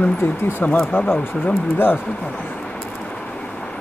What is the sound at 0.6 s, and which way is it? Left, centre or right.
Speech, left.